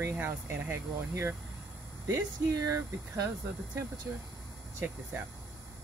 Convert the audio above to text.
Greenhouse and I had growing here. This year, because of the temperature, check this out.